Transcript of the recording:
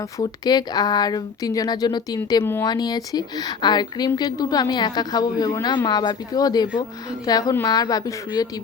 Food cake, আর তিনজনের জন্য তিনটে মোয়া নিয়েছি। আর ক্রিম কেক দুটো আমি একা খাবো ভেবো না, মা বাপিকেও দেবো। তো এখন মা আর বাপি শুয়ে টিভি।